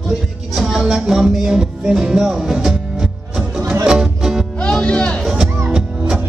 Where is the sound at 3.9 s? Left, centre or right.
Centre.